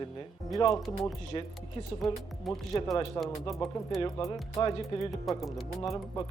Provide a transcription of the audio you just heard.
1.6 Multijet, 2.0 Multijet araçlarımızda bakım periyotları sadece periyodik bakımdır. Bunların bakım